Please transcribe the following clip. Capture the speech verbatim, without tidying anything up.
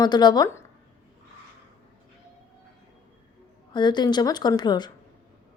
মতো লবণ, হয়তো তিন চামচ কর্নফ্লোর।